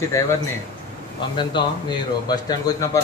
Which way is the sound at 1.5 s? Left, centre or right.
Centre.